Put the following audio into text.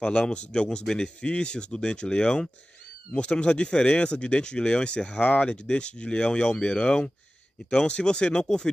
Falamos de alguns benefícios do dente-leão, mostramos a diferença de dente-de-leão e serralha, de dente-de-leão e almeirão. Então, se você não conferiu